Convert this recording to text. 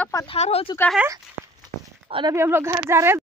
पथार हो चुका है और अभी हम लोग घर जा रहे हैं।